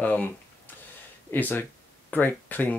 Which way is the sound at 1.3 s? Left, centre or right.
Left.